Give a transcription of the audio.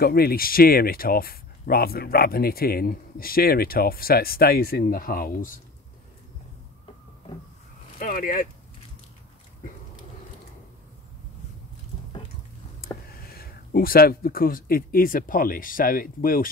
Got to really shear it off rather than rubbing it in. Shear it off so it stays in the holes. Rightio. Also, because it is a polish, so it will